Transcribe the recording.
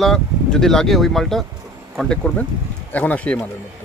যদি লাগে ওই মালটা কন্ট্যাক্ট করবেন। এখন আসি এই মালের মধ্যে।